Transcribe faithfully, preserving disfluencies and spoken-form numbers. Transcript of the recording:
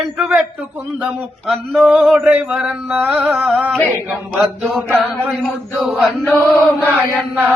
పెట్టుకుందము అన్నో డ్రైవర్ అన్నా. వేగం వద్దు, ప్రాణమని ముద్దు అన్నో మాయన్న.